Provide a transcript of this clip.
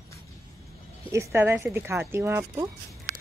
इस तरह से दिखाती हूँ आपको।